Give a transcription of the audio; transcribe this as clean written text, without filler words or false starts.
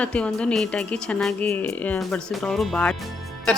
ಪ್ರತಿಯೊಂದು ನೀಟಾಗಿ ಚೆನ್ನಾಗಿ ಬಡಿಸಿದ್ರು ಅವರು ಭಾಳ.